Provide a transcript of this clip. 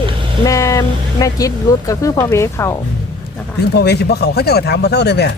แม่จิตหลุดก็คือพ่อเวเขานะคะ ถึงพอเวสิบ่เขาเขาเจ้าก็ถามบ่เท่าได้แม่